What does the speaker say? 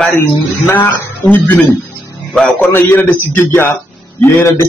Bari naax ñibbi nañ. Waaw, kon nag yéen a des ci géej gi, yéen a des.